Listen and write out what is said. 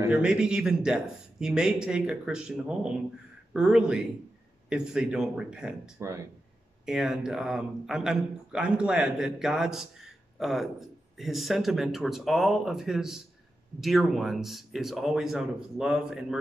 There may be even death. He may take a Christian home early if they don't repent. Right. And I'm glad that God's his sentiment towards all of his dear ones is always out of love and mercy.